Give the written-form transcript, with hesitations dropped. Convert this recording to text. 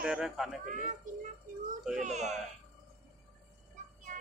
दे रहे हैं खाने के लिए, तो ये लोग आया है।